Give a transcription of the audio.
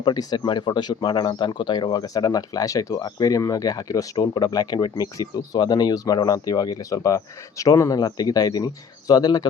Property set ಮಾಡಿ photoshoot ಮಾಡೋಣ ಅಂತ ಅನ್ಕೋತಾ ಇರುವಾಗ ಸಡನ್ ಆಗಿ ಫ್ಲಾಶ್ ಆಯಿತು. ಅಕ್ವೇರಿಯಂಗೆ ಹಾಕಿರೋ ಸ್ಟೋನ್ ಕೂಡ black and white mix ಇತ್ತು. ಸೊ ಅದನ್ನೇ ಯೂಸ್ ಮಾಡೋಣ ಅಂತ ಇವಾಗ ಇಲ್ಲಿ ಸ್ವಲ್ಪ ಸ್ಟೋನನ್ನೆಲ್ಲ ತೆಗಿತಾ ಇದ್ದೀನಿ. ಸೊ ಅದೆಲ್ಲ.